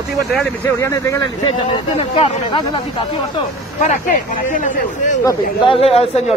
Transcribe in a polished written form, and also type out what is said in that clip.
Entregarle mi cédula, ya le entregué la licencia, me detiene el carro, me dan la citación, todo. ¿Para qué? ¿Para qué la cédula? Papi, dale al señor.